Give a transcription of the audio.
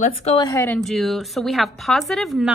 Let's go ahead and do, so we have positive